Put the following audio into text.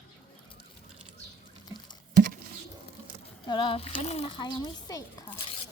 เดี๋ยวเราแป๊บนึงนะคะยังไม่เสร็จค่ะ